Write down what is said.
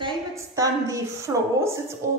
David's done the floors. It's all